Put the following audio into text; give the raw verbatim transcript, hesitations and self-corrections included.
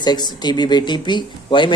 X T B by T P, Y.